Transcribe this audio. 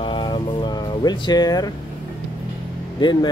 Mga wheelchair. Then